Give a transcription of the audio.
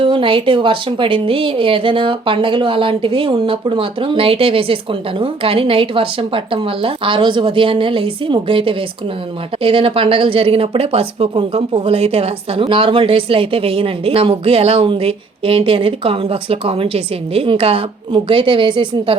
Night వర్షం పడింది. ఏదైనా పండగలు అలాంటివి ఉన్నప్పుడు మాత్రం నైటే వేసేసుకుంటాను. కానీ నైట్ వర్షం పట్టడం వల్ల ఆ రోజు ఉదయాన్నే లేచి ముగ్గు అయితే వేసుకున్నాను అనమాట. ఏదైనా పండగలు జరిగినప్పుడే పసుపు, కుంకుమ, పువ్వులు అయితే వేస్తాను. నార్మల్ డేస్ లో అయితే వేయనండి. నా ముగ్గు ఎలా ఉంది ఏంటి అనేది కామెంట్ బాక్స్ లో కామెంట్ చేసేయండి. ఇంకా ముగ్గు అయితే వేసేసిన తర్వాత.